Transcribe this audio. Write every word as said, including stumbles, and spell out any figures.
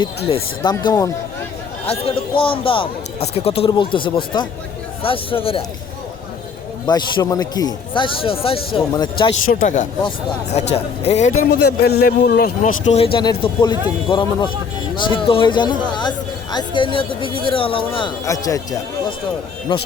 হিটলেস দাম কেমন? আজকে একটু কম দাম। আজকে কত করে বলতেছে বস্তা? চারশো করে। বাইশশো মানে কি? চারশো, চারশো। ও মানে চারশো টাকা বস্তা। আচ্ছা, এ- এটার মধ্যে লেবু লস- নষ্ট হয়ে যায় না? এটা তো পলিথিন, গরমে নষ্ট সিদ্ধ হয়ে যায় না? আজ- আজকে নিয়ে তো বিক্রি করে হলাম না। আচ্ছা আচ্ছা, নষ্ট হবে। নষ্ট।